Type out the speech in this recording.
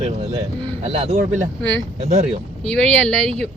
അല്ലേ? അല്ല, അത് കുഴപ്പമില്ല. എന്താ അറിയോ, ഈ വഴി അല്ലായിരിക്കും.